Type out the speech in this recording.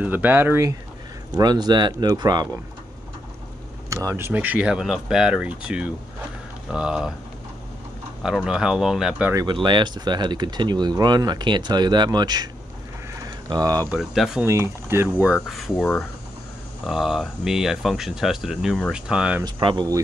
To the battery, runs that no problem. Just make sure you have enough battery to, I don't know how long that battery would last if I had to continually run. I can't tell you that much. But it definitely did work for me. I function tested it numerous times, probably.